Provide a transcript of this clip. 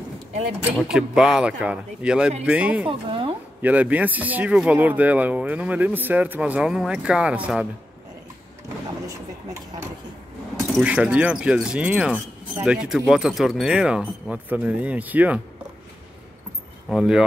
Ela é bem Olha que bala, cara. E ela é bem acessível o valor dela. Eu não me lembro certo, mas ela não é cara, sabe? Peraí. Calma, deixa eu ver como é que abre aqui. Puxa ali, ó, piazinha, ó. Daqui tu bota a torneira, ó. Bota a torneirinha aqui, ó. Olha,